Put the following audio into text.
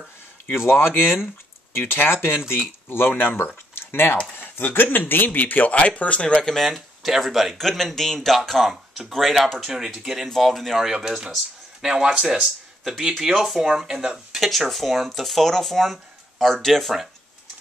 You log in, you tap in the low number. Now, the Goodman Dean BPO, I personally recommend to everybody. GoodmanDean.com. It's a great opportunity to get involved in the REO business. Now, watch this. The BPO form and the picture form, the photo form, are different.